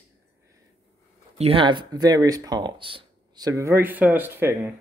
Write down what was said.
You have various parts. So the very first thing